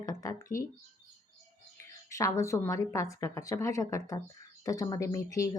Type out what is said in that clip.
करतात की श्रावण सोमवारी 5 प्रकारच्या भाज्या करतात. त्याच्यामध्ये मेथी.